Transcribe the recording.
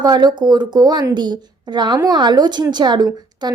కావాలో కోరుకో అంది. రాము ఆలోచించాడు. తన.